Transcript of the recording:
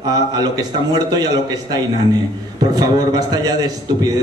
A lo que está muerto y a lo que está inane. Por favor, basta ya de estupidez.